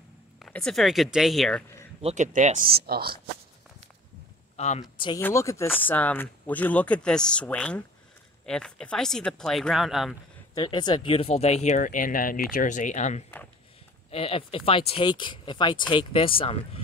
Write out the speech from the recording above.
It's a very good day here. Look at this. Ugh. Taking a look at this, would you look at this swing? If I see the playground, it's a beautiful day here in New Jersey. If I take this,